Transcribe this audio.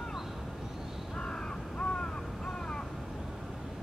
(no speech)